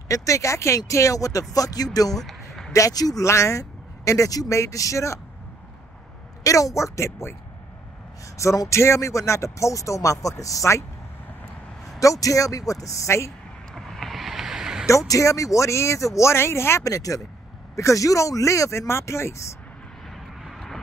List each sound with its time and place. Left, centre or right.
0.1 s speech: left
1.5 s speech: left
2.1 s a sound: centre
2.7 s speech: left
3.3 s a man's voice: left
4.6 s speech: left
6.4 s speech: left
8.5 s speech: left
12.0 s speech: left
13.7 s vehicle: centre
14.9 s speech: left
16.8 s speech: left
17.7 s speech: left
20.4 s vehicle: centre